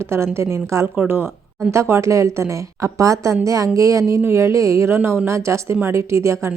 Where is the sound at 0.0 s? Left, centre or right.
Right.